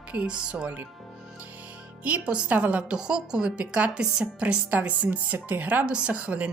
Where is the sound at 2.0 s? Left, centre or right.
Right.